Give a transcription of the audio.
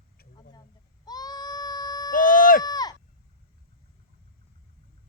안돼 안돼. 볼!